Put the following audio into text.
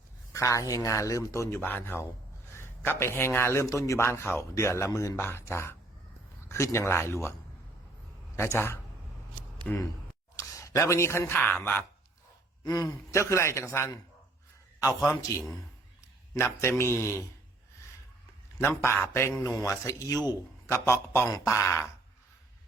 ค่าแฮงงานเริ่มต้นอยู่บ้านเฮา กับไปแฮงงานเริ่มต้นอยู่บ้านเขา เดือนละ 10,000 บาทจ้า ขึ้นอย่างหลายหลวงนะจ๊ะ แล้ววันนี้คันถามว่า เจ้าคือไรจังซั่น เอาความจริง นับแต่มีน้ำปลา แป้งนัว ซีอิ๊ว กระป๋องปลา